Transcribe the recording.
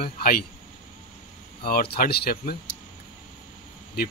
High और third step में।